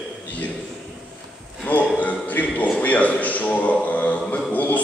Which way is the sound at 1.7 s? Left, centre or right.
Left.